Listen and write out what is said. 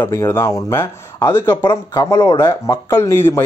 அப்படிங்கிறது தான் உண்மை. அதுக்கப்புறம் கமலோட மக்கள் நீதி.